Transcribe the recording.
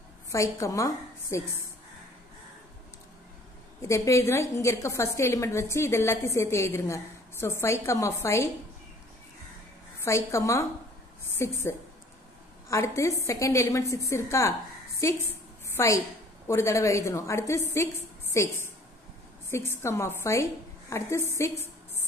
5, 6. இது எப்படி எழுதுனா, இங்க இருக்க ஃபர்ஸ்ட் எலிமெண்ட் வச்சு இது எல்லாத்தையும் சேர்த்து எழுதிருங்க. ஸோ 5, 5, 5, 6. அடுத்து செகண்ட் எலிமெண்ட் 6 இருக்கா? 6 5 ஒரு தடவை எழுதணும். அடுத்து 6 6, 6, 5, அடுத்து 6.